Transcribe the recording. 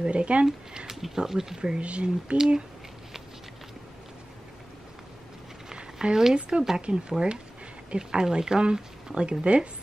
Do it again, but with version B. I always go back and forth if I like them like this.